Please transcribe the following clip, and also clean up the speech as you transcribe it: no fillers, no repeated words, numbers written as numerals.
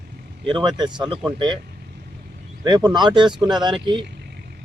ఎరువైతే చల్లుకుంటే రేపు నాటు వేసుకునే దానికి.